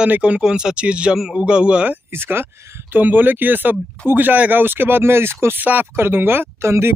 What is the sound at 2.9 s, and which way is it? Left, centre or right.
Speech, right.